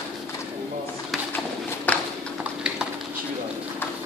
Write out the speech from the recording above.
Olmaz. 2-1 abi.